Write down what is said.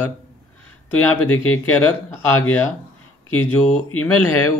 तो यहाँ पे देखिए एक एरर आ गया कि जो ईमेल है।